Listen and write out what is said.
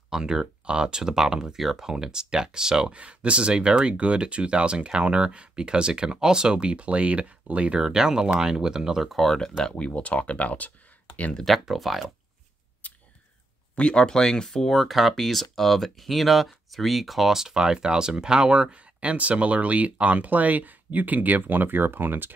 under to the bottom of your opponent's deck. So this is a very good 2,000 counter because it can also be played later down the line with another card that we will talk about in the deck profile. We are playing 4 copies of Hina, 3 cost, 5,000 power, and similarly on play, you can give one of your opponent's